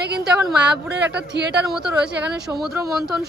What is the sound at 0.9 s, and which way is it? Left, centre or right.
Speech, right.